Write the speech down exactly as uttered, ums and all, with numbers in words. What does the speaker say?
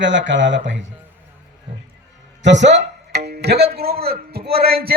आपल्याला कळायला पाहिजे. तसं जगद्गुरु तुकोबारायांचे.